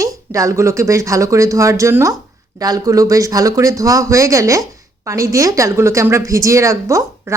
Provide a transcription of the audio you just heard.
ডালগুলোকে বেশ ভালো করে ধোয়ার জন্য। ডালগুলো বেশ ভালো করে ধোয়া হয়ে গেলে পানি দিয়ে ডালগুলোকে আমরা ভিজিয়ে রাখবো।